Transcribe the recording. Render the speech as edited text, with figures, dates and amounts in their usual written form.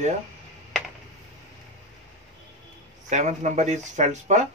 There. Seventh number is feldspar.